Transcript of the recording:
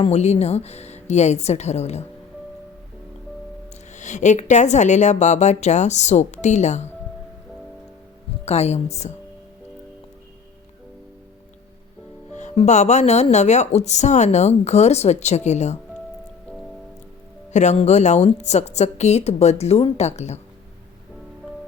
मुलीनं यायचं ठरवलं. एकट्या झालेल्या बाबाच्या सोबतीला कायमचं. बाबानं नव्या उत्साहानं घर स्वच्छ केलं, रंग लावून चकचकीत बदलून टाकलं.